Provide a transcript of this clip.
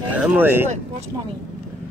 Emily. Look, watch mommy.